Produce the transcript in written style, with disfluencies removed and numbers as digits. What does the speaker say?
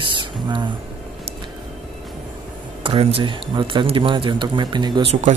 Nah, keren sih. Menurut kalian gimana sih untuk map ini? Gue suka.